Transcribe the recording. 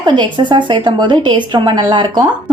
கொஞ்சம் எக்ஸஸாக சேர்த்தும் போது டேஸ்ட் ரொம்ப நல்லா இருக்கும்.